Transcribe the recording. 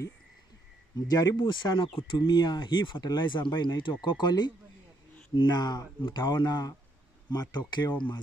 Mjaribu sana kutumia hii fertilizer ambayo inaitwa Kokoli na mtaona matokeo mazuri.